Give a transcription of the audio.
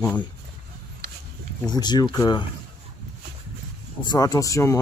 Man. Pour vous dire que faut faire attention, man.